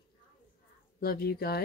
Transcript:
Love you guys.